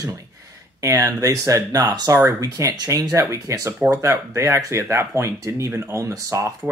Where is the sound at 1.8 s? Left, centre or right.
Right.